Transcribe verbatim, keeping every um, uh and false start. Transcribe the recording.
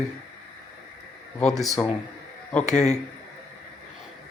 Wody są ok.